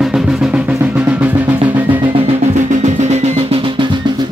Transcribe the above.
(no speech)